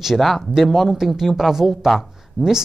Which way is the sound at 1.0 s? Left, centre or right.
Centre.